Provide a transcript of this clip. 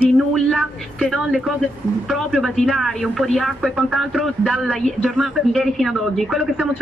Nulla se non le cose proprio basilari, un po' di acqua e quant'altro dalla giornata di ieri fino ad oggi. Quello che stiamo